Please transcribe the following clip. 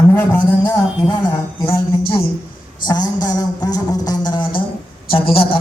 అందులో భాగంగా ఇవాళ నుంచి సాయంకాలం పూజ పూర్తయిన తర్వాత చక్కగా.